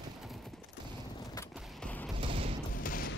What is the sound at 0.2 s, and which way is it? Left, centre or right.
Clip-clop, centre.